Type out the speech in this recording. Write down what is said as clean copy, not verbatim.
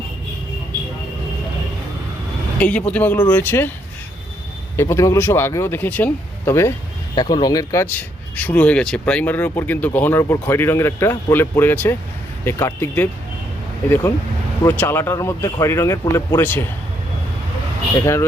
এই যে প্রতিমাগুলো রয়েছে, এই প্রতিমাগুলো সব আগেও দেখেছেন, তবে এখন রঙের কাজ শুরু হয়ে গেছে। প্রাইমারের ওপর কিন্তু গহনার উপর খয়েরি রঙের একটা প্রলেপ পড়ে গেছে। এই কার্তিক দেব, এই দেখুন পুরো চালাটার মধ্যে খয়েরি রঙের প্রলেপ পড়েছে। এখানে।